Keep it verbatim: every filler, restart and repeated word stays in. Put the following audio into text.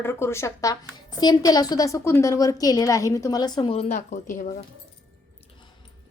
Order करू शकता. Same त्याला सुद्धा असं कुंदन वर्क केलेलं आहे. मी तुम्हाला समोरून दाखवते, हे बघा.